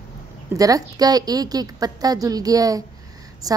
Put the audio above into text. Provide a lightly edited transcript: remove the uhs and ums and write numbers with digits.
दरख्त का एक एक पत्ता धुल गया है।